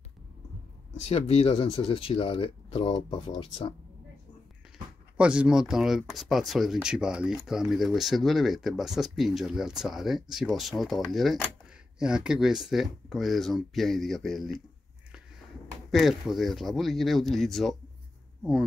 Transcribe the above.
Si avvita senza esercitare troppa forza. Poi si smontano le spazzole principali tramite queste due levette, basta spingerle, alzare, si possono togliere e anche queste, come vedete, sono piene di capelli. Per poterla pulire utilizzo un